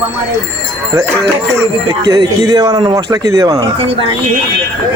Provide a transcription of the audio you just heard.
কি দিয়ে বানানো মশলা, কি দিয়ে বানানো? বানানি।